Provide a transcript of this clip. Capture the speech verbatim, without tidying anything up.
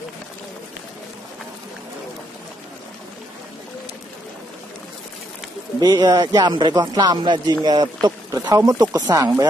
Bị jam rồi có làm là gì tục rồi thâu mất tục cái sàng.